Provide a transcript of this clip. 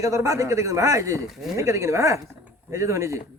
ধরবা, দেখে দেখে নেবা, হ্যাঁ, এই যে দেখে দেখে নেবা, হ্যাঁ, এই যে দেখুন, এই যে।